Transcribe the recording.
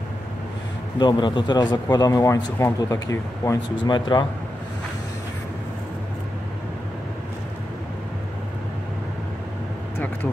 Dobra, to teraz zakładamy łańcuch. Mam tu taki łańcuch z metra. Tak to